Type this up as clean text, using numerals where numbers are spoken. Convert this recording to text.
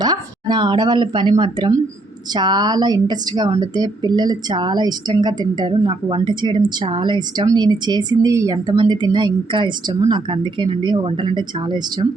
నా ఆడవాళ్ళ పని మాత్రం చాలా ఇంట్రెస్ట్గా వండితే పిల్లలు చాలా ఇష్టంగా తింటారు. నాకు వంట చేయడం చాలా ఇష్టం. నేను చేసింది ఎంతమంది తిన్నా ఇంకా ఇష్టము నాకు. అందుకేనండి వంటలంటే చాలా ఇష్టం.